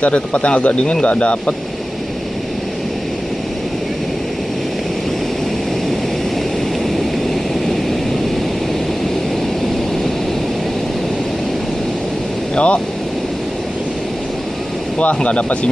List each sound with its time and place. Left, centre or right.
0.0 s speech: left
12.5 s speech: left
15.0 s speech: left